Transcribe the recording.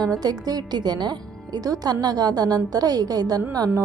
ನಾನು ತೆಗೆದು ಇಟ್ಟಿದ್ದೇನೆ. ಇದು ತಣ್ಣಗಾದ ನಂತರ ಈಗ ಇದನ್ನು ನಾನು.